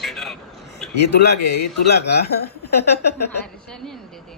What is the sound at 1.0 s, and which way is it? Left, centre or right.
A woman's voice, left.